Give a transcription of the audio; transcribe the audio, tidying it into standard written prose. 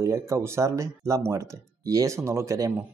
Podría causarles la muerte. Y eso no lo queremos.